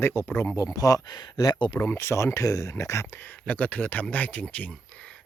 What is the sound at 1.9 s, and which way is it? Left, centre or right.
Speech, left.